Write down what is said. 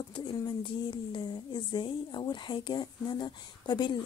المنديل إزاي؟ أول حاجة ان أنا ببل.